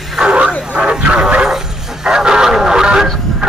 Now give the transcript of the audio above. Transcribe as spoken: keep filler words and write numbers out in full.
Four, minutes remaining. And the running order is.